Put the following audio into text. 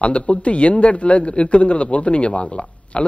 அந்த புத்தி எந்த இடத்துல இருக்குதுங்கிறத பொறுத்து நீங்க வாங்கலாம். அல்லது